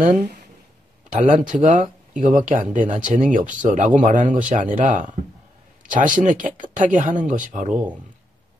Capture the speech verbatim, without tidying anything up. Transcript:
달란트가 이거밖에 안 돼. 난 재능이 없어. 라고 말하는 것이 아니라 자신을 깨끗하게 하는 것이 바로.